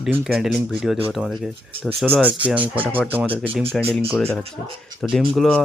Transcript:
ডিম candling video দেবো তোমাদেরকে। তো চলো আজকে আমি ফটাফট তোমাদেরকে ডিম ক্যান্ডেলিং করে দেখাচ্ছি। তো ডিমগুলো